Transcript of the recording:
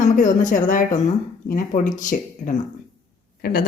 നമുക്കിതൊന്ന് ചെറുതായിട്ടൊന്ന് ഇങ്ങനെ പൊടിച്ച് ഇടണം. കണ്ടോ?